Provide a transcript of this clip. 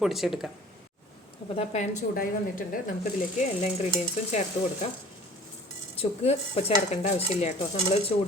പൊടിച്ചെടുക്കാം. അപ്പോൾ ആ പാൻ ചൂടായി വന്നിട്ടുണ്ട്. നമുക്കിതിലേക്ക് എല്ലാ ഇൻഗ്രീഡിയൻസും ചേർത്ത് കൊടുക്കാം. ചുക്ക് ഇപ്പോൾ ചേർക്കേണ്ട ആവശ്യമില്ല കേട്ടോ. നമ്മൾ ചൂട്.